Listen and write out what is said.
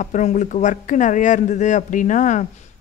அப்புறம் உங்களுக்கு ஒர்க்கு நிறையா இருந்தது அப்படின்னா.